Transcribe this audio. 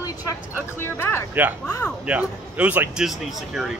Checked a clear bag. Yeah. Wow. Yeah. It was like Disney security.